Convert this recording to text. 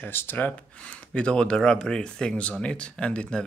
Strap with all the rubbery things on it, and it